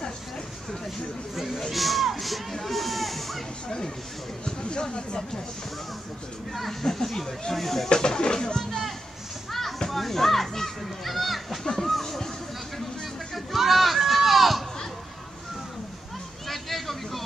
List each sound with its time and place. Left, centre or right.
1.3 s speech: centre
4.5 s speech: centre
6.5 s speech: centre
7.9 s speech: centre
9.5 s children playing: centre
9.8 s speech: centre
11.6 s a sound: centre
13.6 s a sound: centre
16.4 s vehicle: centre